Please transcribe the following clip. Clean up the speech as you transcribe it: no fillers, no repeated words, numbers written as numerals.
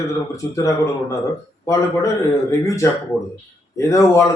చుట్టూ కూడా ఉన్నారు, వాళ్ళు కూడా రివ్యూ చెప్పకూడదు. ఏదో వాళ్ళ.